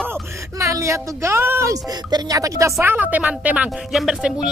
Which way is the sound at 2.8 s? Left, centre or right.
Right.